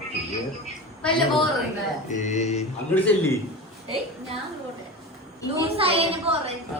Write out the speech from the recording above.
വല്ല ബോറുണ്ട്? അങ്ങോട്ട് ചെല്ലി. ഞാൻ ലൂസായതിന് ബോറ്.